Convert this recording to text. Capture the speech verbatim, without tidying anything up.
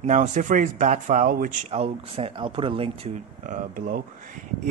Now, Sifrey's bat file, which I'll send, I'll put a link to uh, below,